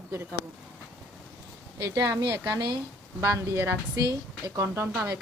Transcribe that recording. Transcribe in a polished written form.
করে খাবো। এটা আমি এখানে বান্ধিয়ে রাখছি, এই কন্ডমটা আমি।